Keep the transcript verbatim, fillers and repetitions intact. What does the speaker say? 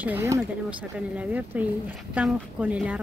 De Biome tenemos acá en el abierto y estamos con el.